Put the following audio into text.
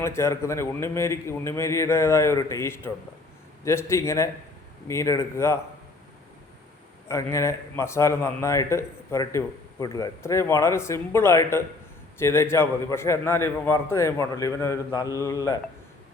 ചേർക്കുന്നതിന് ഉണ്ണിമേരിയുടേതായ ഒരു ടേസ്റ്റുണ്ട്. ജസ്റ്റ് ഇങ്ങനെ മീനെടുക്കുക, അങ്ങനെ മസാല നന്നായിട്ട് പുരട്ടി വിടുക. ഇത്രയും വളരെ സിമ്പിളായിട്ട് ചെയ്തേച്ചാൽ മതി. പക്ഷേ എന്നാലും ഇപ്പം വറുത്ത് കഴിയുമ്പോൾ ഉണ്ടല്ലോ ഇവനൊരു നല്ല.